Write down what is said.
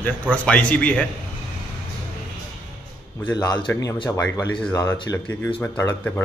थोड़ा स्पाइसी भी है। मुझे लाल चटनी हमेशा वाइट वाली से ज़्यादा अच्छी लगती है क्योंकि इसमें तड़कते।